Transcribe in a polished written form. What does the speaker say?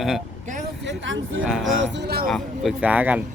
แกก็เสียตังค์ซื้อซื้อเหล้า เอาปรึกษากัน